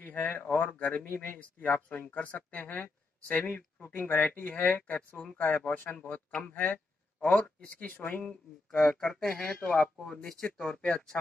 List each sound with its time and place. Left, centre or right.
0.0 s a sound: left
0.4 s speech: left
8.0 s speech: left
8.3 s speech: centre